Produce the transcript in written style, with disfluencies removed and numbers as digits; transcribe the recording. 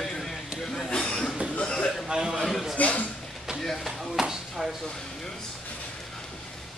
Yeah. I would just tie us over the news.